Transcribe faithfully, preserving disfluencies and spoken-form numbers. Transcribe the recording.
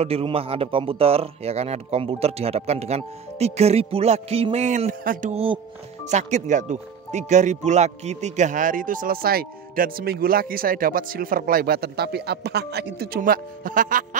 Di rumah ngadep komputer, ya kan, ngadep komputer dihadapkan dengan tiga ribu lagi, men. Aduh, sakit nggak tuh? tiga ribu lagi, tiga hari itu selesai. Dan seminggu lagi saya dapat silver play button. Tapi apa itu cuma.